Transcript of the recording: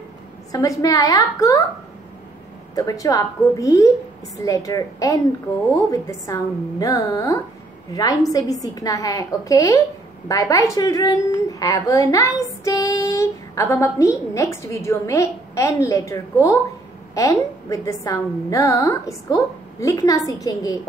समझ में आया आपको? तो बच्चों, आपको भी इस लेटर एन को with the sound न राइम से भी सीखना है। Okay, bye bye children, have a nice day. अब हम अपनी नेक्स्ट वीडियो में एन लेटर को N with the sound न इसको लिखना सीखेंगे।